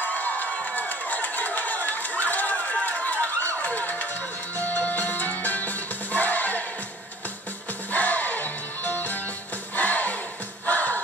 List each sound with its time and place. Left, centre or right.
0.0 s crowd: left
3.6 s a sound: left
4.6 s music: left
7.9 s music: left